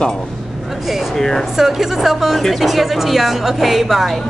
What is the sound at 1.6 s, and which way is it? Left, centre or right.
A woman's voice, centre.